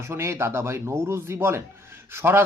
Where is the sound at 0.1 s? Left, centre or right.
Right.